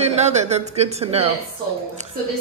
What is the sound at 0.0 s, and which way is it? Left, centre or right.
Speech, centre.